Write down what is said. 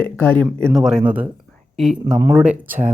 കാര്യം എന്ന് പറയുന്നത് ഈ നമ്മളുടെ ചാനൽ.